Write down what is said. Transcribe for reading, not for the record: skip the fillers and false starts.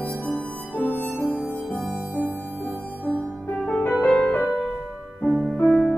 (no speech)